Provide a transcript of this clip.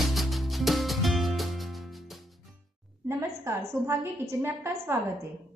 नमस्कार, सौभाग्य किचन में आपका स्वागत है।